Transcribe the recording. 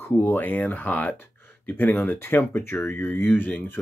Cool and hot, depending on the temperature you're using. So